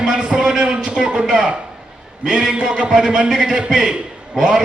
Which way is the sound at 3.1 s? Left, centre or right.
Right.